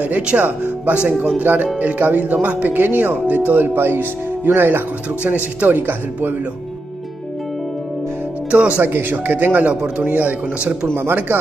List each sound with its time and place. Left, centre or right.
0.3 s speech: right
1.0 s speech: right
1.4 s speech: right
5.2 s speech: right
5.7 s speech: right
8.5 s speech: right
8.8 s speech: right